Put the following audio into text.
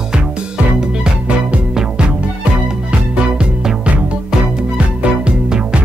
(no speech)